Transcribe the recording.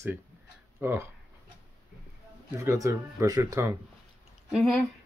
See. Oh. You forgot to brush your tongue. Mm-hmm.